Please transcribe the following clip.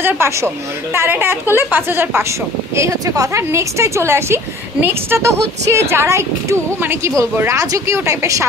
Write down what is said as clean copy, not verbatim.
500, তার এটা অ্যাড করলে 5500। এই হচ্ছে কথা। নেক্সটটাই চলে আসি। নেক্সটটা তো হচ্ছে যারা একটু মানে কি বলবো রাজকীয় টাইপের।